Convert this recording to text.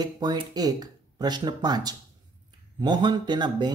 1.1 પ્રશ્ન 5. મોહન તેના બેંક.